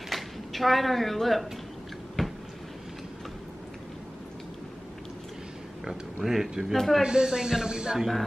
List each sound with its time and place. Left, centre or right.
0.1 s speech: centre
2.2 s a sound: centre
6.2 s speech: centre
7.0 s speech: centre